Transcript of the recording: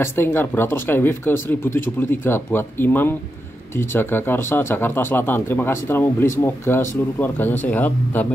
Testing karburator Skywave ke 1073 buat Imam di Jagakarsa, Jakarta Selatan. Terima kasih telah membeli, semoga seluruh keluarganya sehat, damai